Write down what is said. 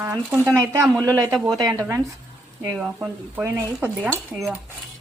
అనుకుంటానైతే ఆ ముళ్ళులు అయితే పోతాయంట ఫ్రెండ్స్. ఇగో కొంచెం పోయినాయి కొద్దిగా. ఇగో.